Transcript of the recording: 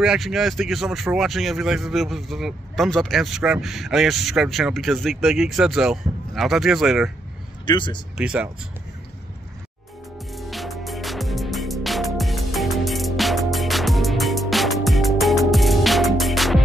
Reaction, guys. Thank you so much for watching. If you like this video, put a thumbs up and subscribe. I think I subscribe to the channel because Zeke the Geek said so. And I'll talk to you guys later. Deuces. Peace out.